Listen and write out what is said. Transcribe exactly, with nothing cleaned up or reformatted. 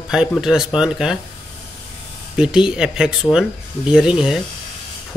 Five metre span का P T F X one bearing है।